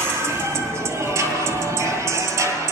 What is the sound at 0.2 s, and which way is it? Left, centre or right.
Music, right.